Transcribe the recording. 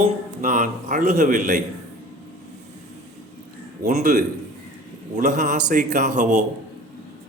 நான் அழுகவில்லை. ஒன்று உலக ஆசைக்காகவோ.